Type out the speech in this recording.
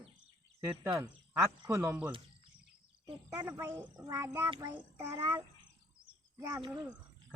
ચેતન, આખું નામ બોલ. ચેતનભાઈ વાદાભાઈ તરાલ જામરૂ.